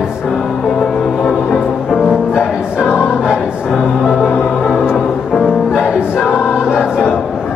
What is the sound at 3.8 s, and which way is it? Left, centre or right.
Music, left.